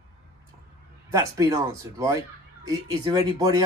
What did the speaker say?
That's been answered, right? Is there anybody